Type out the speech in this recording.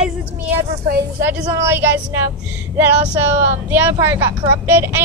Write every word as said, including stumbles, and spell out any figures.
It's me, Edward Plays. I just want to let you guys know that also um, the other part got corrupted.